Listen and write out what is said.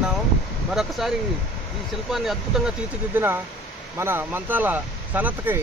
మరొకసారి ఈ శిల్పాన్ని అద్భుతంగా తీర్చిదిద్దిన మన మంతాల సనత్కి.